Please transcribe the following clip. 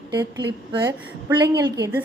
Clip, பிள்ளைங்களுக்கு எது.